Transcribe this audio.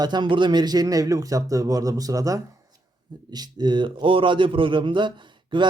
Zaten burada Mary Jane'in evli bu kitapta bu arada bu sırada. İşte, o radyo programında Gwen